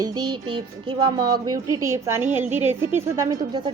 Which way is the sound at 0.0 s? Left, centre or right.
Centre.